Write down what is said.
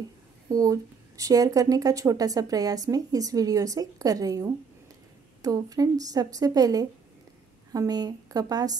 वो शेयर करने का छोटा सा प्रयास मैं इस वीडियो से कर रही हूँ। तो फ्रेंड्स, सबसे पहले हमें कपास।